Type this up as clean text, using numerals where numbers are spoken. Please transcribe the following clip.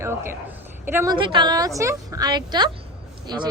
ওকে, এটার মধ্যে কালার আছে আরেকটা, এই যে।